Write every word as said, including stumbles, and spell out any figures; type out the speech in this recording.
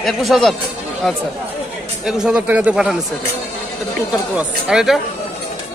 একুশ হাজার। আচ্ছা, একুশ হাজার টাকাতে পাঠানো এটা। এটা তোতার ক্রস। আর এটা?